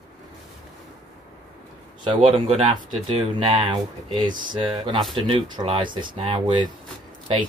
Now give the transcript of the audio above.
So what I'm going to have to do now is I'm going to have to neutralise this now with